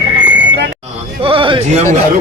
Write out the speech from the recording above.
GM గారు.